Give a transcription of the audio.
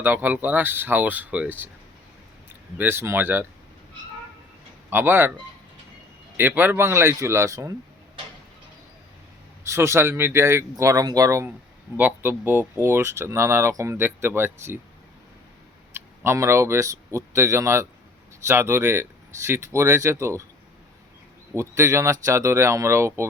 দখল করার সাহস হয়েছে। বেশ মজার। আবার এপার বাংলায় চলে আসুন, সোশ্যাল মিডিয়ায় গরম গরম বক্তব্য, পোস্ট নানা রকম দেখতে পাচ্ছি। আমরাও বেশ উত্তেজনার চাদরে, শীত পড়েছে তো, উত্তেজনার চাদরে আমরাও।